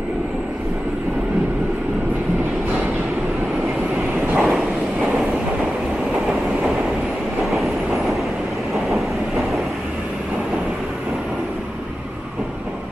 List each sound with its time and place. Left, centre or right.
3.9 s vehicle: right
7.4 s train: centre